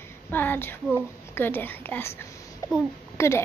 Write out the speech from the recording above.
Bad, well, good, I guess. Well, good.